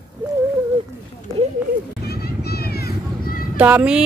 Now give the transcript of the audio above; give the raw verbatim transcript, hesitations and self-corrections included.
তো আমি।